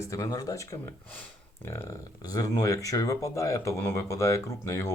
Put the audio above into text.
Наждачками. Зерно, якщо і випадає, то воно випадає крупне, його.